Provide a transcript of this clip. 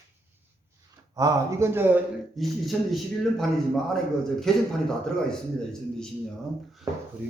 아, 이건 저 2021년 판이지만 안에 그 개정판이 다 들어가 있습니다. 2020년. 그리고.